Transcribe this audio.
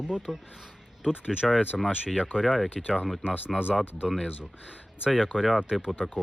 Роботу. Тут включаються наші якоря, які тягнуть нас назад донизу. Це якоря типу такого.